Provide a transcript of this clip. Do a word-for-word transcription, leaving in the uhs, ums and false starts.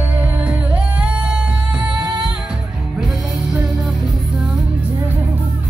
Riverbanks burning up in the sundown.